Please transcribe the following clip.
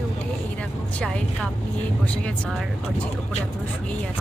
উঠে এই দেখো চায়ের কাপ নিয়ে বসে গেছে, আর অরিজিৎ ওপরে এখনো শুয়েই আছে।